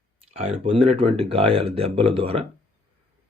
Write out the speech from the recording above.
ఆయన పొందినటువంటి గాయాలు, దెబ్బల ద్వారా.